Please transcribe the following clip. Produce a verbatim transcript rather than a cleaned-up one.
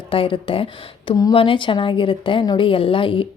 ಇರುತ್ತೆ, ತುಂಬಾ ಚೆನ್ನಾಗಿರುತ್ತೆ ನೋಡಿ ಎಲ್ಲ. ಈ.